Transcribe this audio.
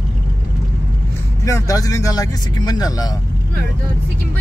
तिनीहरू दार्जिलिङ जानला कि सिक्किम पनि जानला? उनीहरू त सिक्किम।